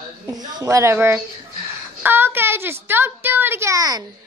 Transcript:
Whatever. Okay, just don't do it again.